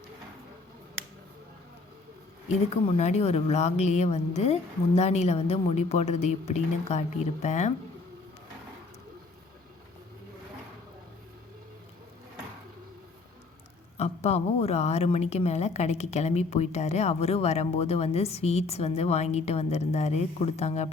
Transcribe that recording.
இதுக்கு முன்னாடி ஒரு விலாக்லேயே வந்து முந்தானியில் வந்து முடி போடுறது எப்படின்னு காட்டியிருப்பேன். அப்பாவும் ஒரு 6 மணிக்கு மேலே கடைக்கு கிளம்பி போயிட்டார். அவரும் வரும்போது வந்து ஸ்வீட்ஸ் வந்து வாங்கிட்டு வந்திருந்தார், கொடுத்தாங்க.